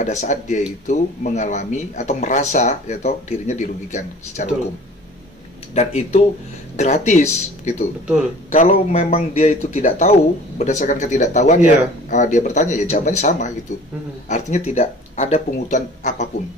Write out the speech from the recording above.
Pada saat dia itu mengalami atau merasa ya toh dirinya dirugikan secara hukum. Dan itu gratis gitu. Betul. Kalau memang dia itu tidak tahu, berdasarkan ketidaktahuannya, dia bertanya, ya jawabannya sama gitu. Artinya tidak ada pungutan apapun.